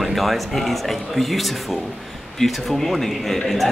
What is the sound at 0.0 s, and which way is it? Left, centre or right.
Speech, centre.